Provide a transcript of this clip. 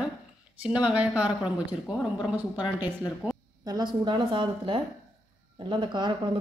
சின்ன வெங்காயம் காரக்குழம்பு வச்சுருக்கோம். ரொம்ப ரொம்ப சூப்பரான டேஸ்ட்டில் இருக்கும். நல்லா சூடான சாதத்தில் நல்லா அந்த காரக்குழம்பு.